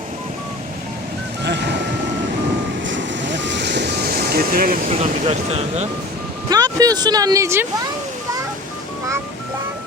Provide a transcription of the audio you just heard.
Getirelim şuradan birkaç tane daha. Ne yapıyorsun anneciğim?